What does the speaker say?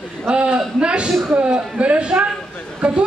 Наших горожан, которые